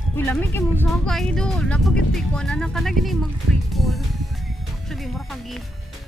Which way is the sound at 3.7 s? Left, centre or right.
Centre.